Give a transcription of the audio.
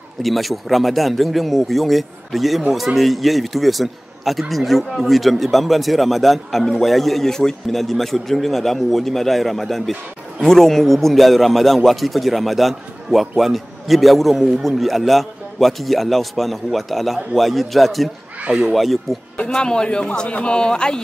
Dimasho Ramadan reng reng mo yonge de ye mo sene ye ibitu ve sen akidingi widram ibambran se Ramadan amin waya ye shoi mina dimasho reng reng adamu woli mada Ramadan be wuro mu wubun da Ramadan wa ki faji Ramadan wa kwani yibe ya wuro mu wubun ri Allah wa ki Allah subhanahu wa ta'ala wa yi dratin ayo wa ye ku. Imam Oriong mo ayi.